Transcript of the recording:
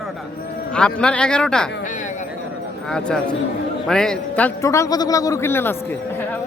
আপনার 11টা? আচ্ছা আচ্ছা, মানে তার টোটাল কতগুলো গরু কিনলেন আজকে?